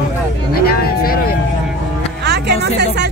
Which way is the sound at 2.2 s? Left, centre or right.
Right.